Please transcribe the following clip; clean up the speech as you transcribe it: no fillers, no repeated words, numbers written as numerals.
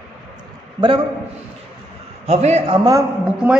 બરાબર? હવે આમાં બુકમાં.